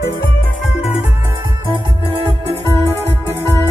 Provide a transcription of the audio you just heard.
(no speech)